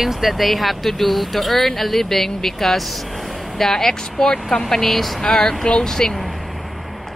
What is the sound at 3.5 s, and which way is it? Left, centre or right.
Speech, centre.